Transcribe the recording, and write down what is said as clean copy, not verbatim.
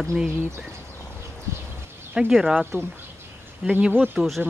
Вид. Агератум. Для него тоже